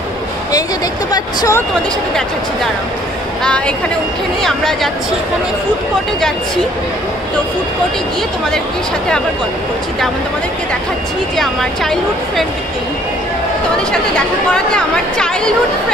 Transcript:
এই যে দেখতে পাচ্ছ, তোমাদের সাথে দেখাচ্ছি, দাঁড়াও। এখানে উঠে নিয়ে আমরা যাচ্ছি, এখানে ফুড কোর্টে যাচ্ছি। তো ফুড কোর্টে গিয়ে তোমাদেরকে সাথে আবার গল্প করছি। তেমন তোমাদেরকে দেখাচ্ছি যে আমার চাইল্ডহুড ফ্রেন্ডকে তোমাদের সাথে দেখা করাতে আমার চাইল্ডহুড।